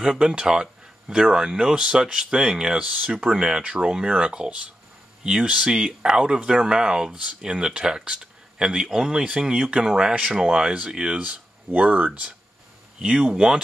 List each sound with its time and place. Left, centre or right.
0.0 s speech: centre
11.7 s speech: right
12.1 s speech: right